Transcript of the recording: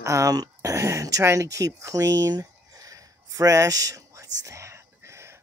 Trying to keep clean, fresh. What's that?